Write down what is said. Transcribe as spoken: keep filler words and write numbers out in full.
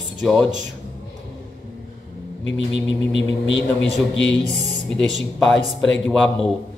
De ódio. Mimimi, mimimi, mimimi, não me julgueis, me deixe em paz, pregue o amor.